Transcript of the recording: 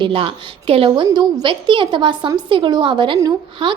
ಕೆಲವೊಂದು ವ್ಯಕ್ತಿ ಅಥವಾ ಸಂಸ್ಥೆಗಳು ಅವರನ್ನು.